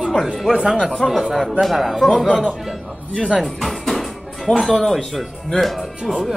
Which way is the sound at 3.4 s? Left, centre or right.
Centre.